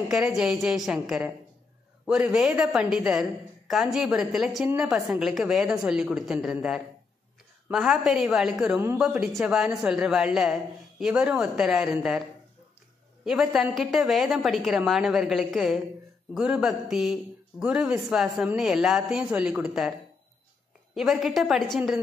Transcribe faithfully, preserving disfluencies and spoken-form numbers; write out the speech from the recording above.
சங்கர ஜெய ஜெய சங்கர. ஒரு வேத பண்டிதர் காஞ்சிபுரத்தில் சின்ன பசங்களுக்கு வேதம் சொல்லி கொடுத்துட்டு இருந்தார். மகா பெரிவாளுக்கு ரொம்ப பிடிச்சவான்னு சொல்றவாள்ல இவரும் ஒருத்தரா இருந்தார். இவர் தன்கிட்ட வேதம் படிக்கிற மாணவர்களுக்கு குரு பக்தி, குரு விஸ்வாசம்னு எல்லாத்தையும் சொல்லி கொடுத்தார். இவர்கிட்ட படிச்சுட்டு இருந்த